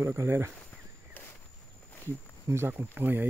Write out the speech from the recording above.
A galera que nos acompanha aí.